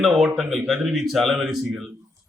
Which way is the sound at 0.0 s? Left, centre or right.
Centre.